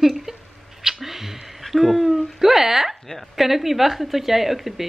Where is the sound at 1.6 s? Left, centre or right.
Centre.